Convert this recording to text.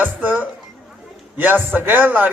जास्त या सगळ्या लाड.